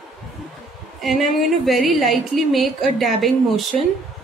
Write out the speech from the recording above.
And I'm going to very lightly make a dabbing motion.